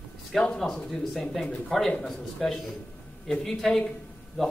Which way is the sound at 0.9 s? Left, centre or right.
Centre.